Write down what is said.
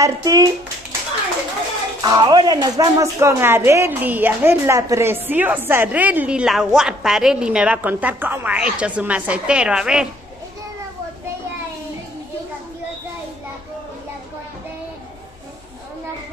Martín. Ahora nos vamos con Areli. A ver, la preciosa Areli, la guapa Areli me va a contar cómo ha hecho su macetero. A ver. Hice una botella de gaseosa y la corté una.